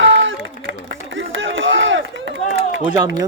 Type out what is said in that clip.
Hocam.